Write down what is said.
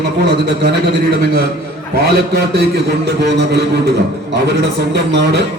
അപ്പോൾ അതിന്റെ കനക കിരീടമിങ്ങ് പാലക്കാട്ടേക്ക് കൊണ്ടുപോകുന്ന കളിക്കൂട്ടുകാർ. അവരുടെ സ്വന്തം നാട്.